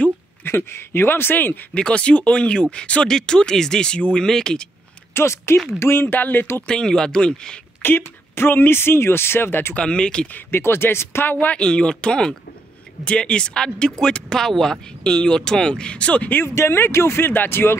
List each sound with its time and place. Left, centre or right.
0.4 s speech: left
1.7 s speech: left
3.1 s speech: centre
5.1 s speech: left
5.8 s speech: left
6.6 s speech: centre
7.8 s speech: left
9.8 s speech: left
10.5 s speech: left
11.5 s speech: left
16.4 s speech: left